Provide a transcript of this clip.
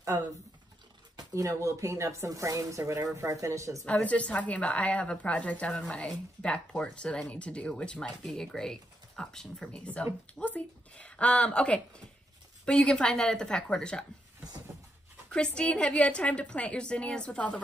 Of, you know, we'll paint up some frames or whatever for our finishes. I was just talking about, I have a project out on my back porch that I need to do, which might be a great option for me. So we'll see. Okay. But you can find that at the Fat Quarter Shop. Christine, have you had time to plant your zinnias with all the